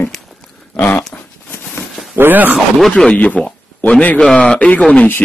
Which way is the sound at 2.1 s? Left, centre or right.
Right.